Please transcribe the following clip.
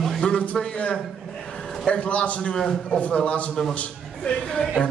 Doen nog twee echt laatste nieuwe of laatste nummers. En